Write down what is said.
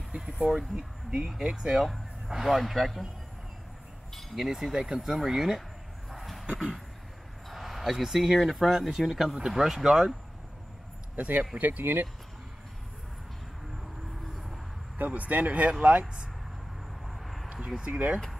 54 DXL garden tractor. Again, this is a consumer unit. As you can see here in the front, this unit comes with the brush guard. That's to help protect the unit. Comes with standard headlights, as you can see there.